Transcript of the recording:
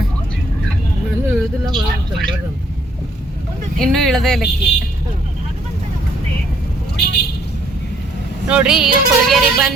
ಇನ್ನೂ ಇಳ್ದಿಲ್ಲ, ಹೋಗ್ಬಿಡ್ತಾನೆ ಬರ್ರಿ. ಇನ್ನೂ ಇಳದೆ ಇಲ್ಲಕ್ಕಿ. ನೋಡ್ರಿ, ಈಗ ಕುಳಗೇರಿ.